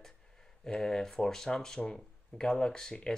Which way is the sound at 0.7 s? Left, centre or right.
Centre.